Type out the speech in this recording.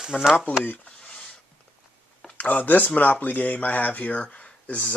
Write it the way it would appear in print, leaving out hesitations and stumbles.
Monopoly. This Monopoly game I have here is